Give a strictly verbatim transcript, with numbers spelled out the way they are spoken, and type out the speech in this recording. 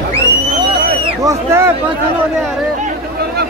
दोस्त।